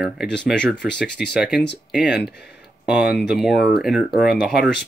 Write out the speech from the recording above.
I just measured for 60 seconds, and on the more or on the hotter